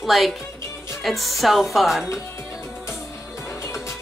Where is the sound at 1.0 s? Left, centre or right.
Centre.